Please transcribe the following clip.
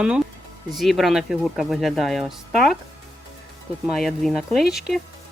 Зібрана фігурка виглядає ось так. Тут має дві наклеїчки.